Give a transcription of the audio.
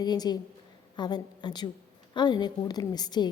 ചെയ്യും. അവൻ, അജു, അവൻ എന്നെ കൂടുതൽ മിസ് ചെയ്യുകയും.